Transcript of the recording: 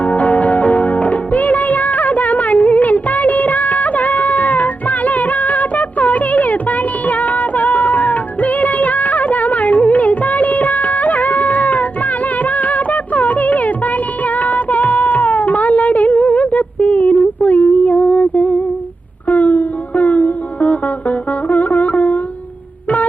விளையாத மண்ணில் தளிராக, மலராத கொடியில் பனியாக, விளையாத மண்ணில் தளிராக, மலராத கொடியில் பனியாக, மலடென்ற பேரும் பொய்யாக.